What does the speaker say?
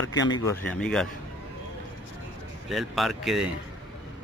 Parque, amigos y amigas, del parque de